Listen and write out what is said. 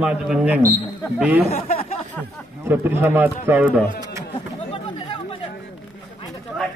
समाज भन्ज्याङ 20, क्षेत्री समाज 14।